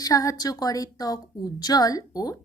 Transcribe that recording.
সাহায্য করে ত্বক উজ্জ্বল ও